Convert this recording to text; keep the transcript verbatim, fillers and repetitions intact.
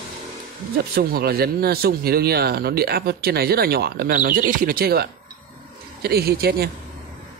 Dập xung hoặc là dấn xung thì đương nhiên là nó điện áp trên này rất là nhỏ, đâm ra nó rất ít khi nó chết các bạn, rất ít khi chết nha.